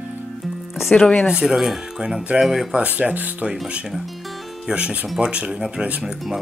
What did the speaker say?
Sirovine. Sirovine koje nam trebaju, pa eto, stoji mašina. Još nismo počeli, napravili smo neku malu.